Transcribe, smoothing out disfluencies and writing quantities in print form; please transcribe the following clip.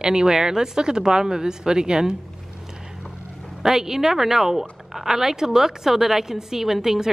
anywhere. Let's look at the bottom of his foot again. Like, you never know. I like to look so that I can see when things are